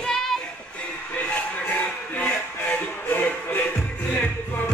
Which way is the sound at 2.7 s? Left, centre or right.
Left.